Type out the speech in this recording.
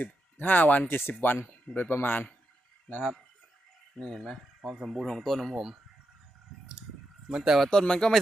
65 วัน 70 วันโดยประมาณ นะครับ นี่เห็นไหมความสมบูรณ์ของต้นของผม มันแต่ว่าต้นมันก็ไม่